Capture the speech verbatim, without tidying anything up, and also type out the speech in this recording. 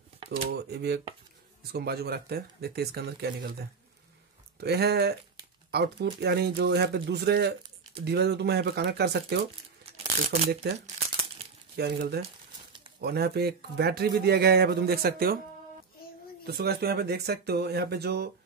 तो ये भी एक, इसको हम बाजू में रखते हैं, देखते हैं इसके अंदर क्या निकलता है। तो यह है आउटपुट, यानी जो यहाँ पे दूसरे डिवाइस में तुम यहाँ पे कनेक्ट कर सकते हो। तो इसको हम देखते हैं क्या निकलता है। और यहाँ पे एक बैटरी भी दिया गया है, यहाँ पे तुम देख सकते हो। तो सो गाइस, तो यहाँ पे देख सकते हो यहाँ पे जो।